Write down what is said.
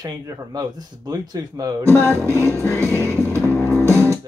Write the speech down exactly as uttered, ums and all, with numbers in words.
Change different modes. This is Bluetooth mode. Might be three.